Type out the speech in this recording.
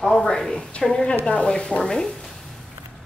Alrighty, turn your head that way for me.